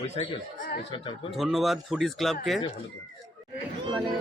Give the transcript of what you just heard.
ধন্যবাদ ফুডিজ ক্লাবকে। মানে।